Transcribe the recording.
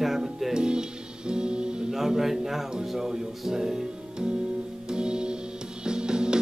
Time of day, but not right now is all you'll say.